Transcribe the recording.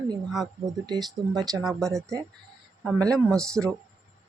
ನೀವು ಹಾಕ್ಬೋದು, ಟೇಸ್ಟ್ ತುಂಬ ಚೆನ್ನಾಗಿ ಬರುತ್ತೆ. ಆಮೇಲೆ ಮೊಸರು.